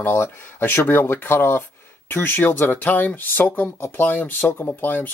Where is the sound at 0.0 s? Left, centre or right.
Left.